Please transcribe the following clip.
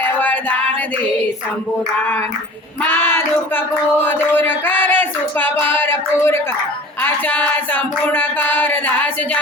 વરદાન દે શંભુરાની. મા દુઃખ કો દૂર કર, સુખ ભરપૂર કર, આશા સંપૂર્ણ કર દાસ.